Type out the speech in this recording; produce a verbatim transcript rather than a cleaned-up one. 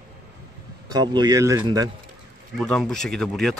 Kablo yerlerinden buradan bu şekilde buraya.